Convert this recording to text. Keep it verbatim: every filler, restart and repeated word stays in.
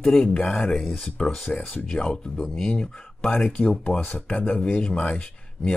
Entregar a esse processo de autodomínio para que eu possa cada vez mais me